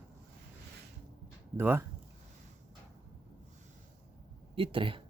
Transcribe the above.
Два. І три.